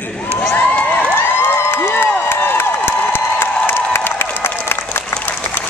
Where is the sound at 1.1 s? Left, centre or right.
Left.